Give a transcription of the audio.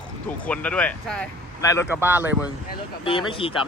ถูกคนนะด้วย ใช่ ได้รถกลับบ้านเลยมึง ได้รถกลับบ้าน ดีไม่ขี่กลับ